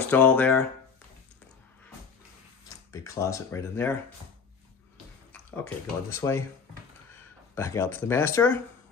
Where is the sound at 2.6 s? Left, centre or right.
Centre.